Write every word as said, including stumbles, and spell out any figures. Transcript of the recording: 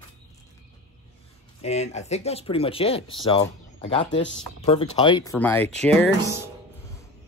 And I think that's pretty much it. So I got this perfect height for my chairs.